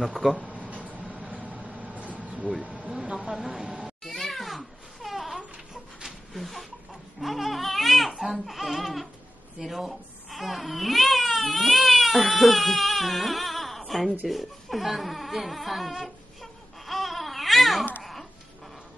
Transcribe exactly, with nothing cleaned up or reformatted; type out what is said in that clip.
泣くか？すごい。うん、泣かない。ゼロ三。うん、三点ゼロ三。さんじゅう。三点三十。